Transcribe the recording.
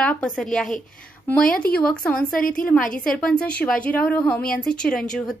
पसरली आहे. मयत युवक संवत्सर येथील माजी सरपंच शिवाजीराव रोहम यांचे चिरंजीव होते.